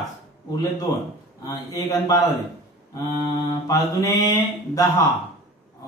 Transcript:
उरले 2, 1 आणि 12 झाले. 5 दुने 10.